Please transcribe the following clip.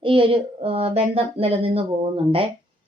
ഈ ഒരു ബന്ധം നിലനിന്ന് പോകുന്നുണ്ട്.